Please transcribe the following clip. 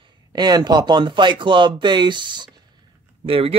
And pop on the Fight Club face. There we go.